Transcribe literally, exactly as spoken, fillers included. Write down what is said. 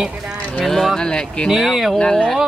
แม่นบ่ นั่นแหละเก่งแล้ว นี่โห นั่นแหละ